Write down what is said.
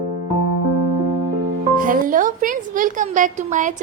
Hello friends, welcome back to my.